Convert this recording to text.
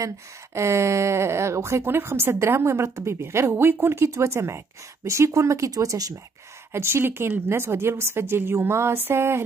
واخا يكون ب5 دراهم، المهم رطبي به، غير هو يكون كيتواتى معاك، ماشي يكون ما كيتواتاش معاك. هادشي اللي كاين البنات، وهذه الوصفة ديال اليوم ساهله.